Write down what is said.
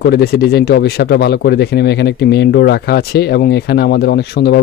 করে দিয়েছি। ডিজাইনটা অবশ্যই আপনারা ভালো করে দেখে নেবেন। এখানে একটি মেইন ডোর রাখা আছে এবং এখানে আমাদের অনেক সুন্দরভাবে।